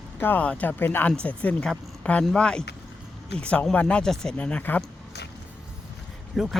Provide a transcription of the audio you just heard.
ก็จะเป็นอันเสร็จสิ้นครับแผนว่าอีก 2 วันน่าจะเสร็จแล้วนะครับ ลูกค้า